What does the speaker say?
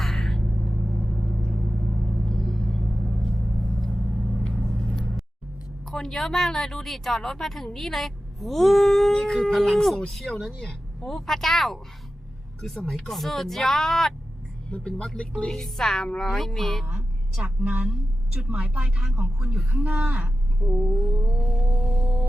คนเยอะมากเลยดูดิจอดรถมาถึงนี่เลยหู นี่คือพลังโซเชียลนะเนี่ย โอ้พระเจ้า คือสมัยก่อนมัน สุด เป็นวัด ยอด มันเป็นวัดเล็ก 300 เมตร จากนั้นจุดหมายปลายทางของคุณอยู่ข้างหน้า โอ้